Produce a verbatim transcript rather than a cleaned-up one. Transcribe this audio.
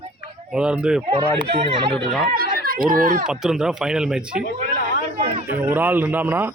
முதல்ல இருந்து போராடி டீம் கொண்டு இருக்கான். ஒரு ஓவருக்கு பத்து இருந்தால் ஃபைனல் மேட்ச்சு. இவன் ஒரு ஆள் நின்னாம்னா.